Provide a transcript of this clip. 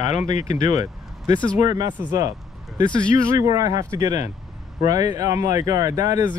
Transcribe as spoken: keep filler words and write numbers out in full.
I don't think it can do it. This is where it messes up. This is usually where I have to get in, right? I'm like, all right, that is